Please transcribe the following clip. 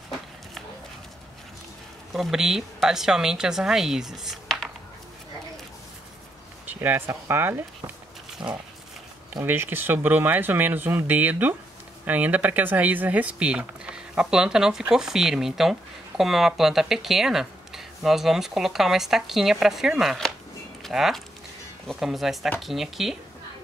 Cobrir parcialmente as raízes. Tirar essa palha. Ó. Então vejo que sobrou mais ou menos um dedo ainda para que as raízes respirem. A planta não ficou firme, então como é uma planta pequena, nós vamos colocar uma estaquinha para firmar, tá? Colocamos a estaquinha aqui.